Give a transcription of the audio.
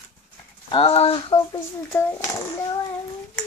Oh, I hope it's the toy I know I.